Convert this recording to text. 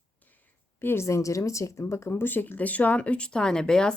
Bir zincirimi çektim. Bakın bu şekilde şu an 3 tane beyaz.